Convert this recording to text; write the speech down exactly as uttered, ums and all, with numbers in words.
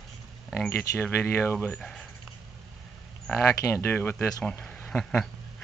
and get you a video, but I can't do it with this one.